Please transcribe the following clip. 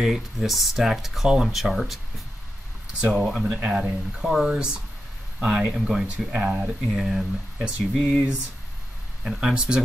This stacked column chart. So I'm going to add in cars. I am going to add in SUVs, and I'm specifically